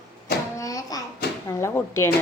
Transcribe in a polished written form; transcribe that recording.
നല്ല കുട്ടിയാണ്.